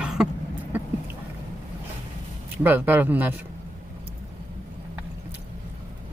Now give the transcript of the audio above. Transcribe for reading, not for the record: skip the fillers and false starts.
But it's better than this.